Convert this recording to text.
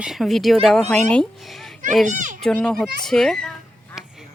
Video দেওয়া হয়নি, এর জন্য হচ্ছে।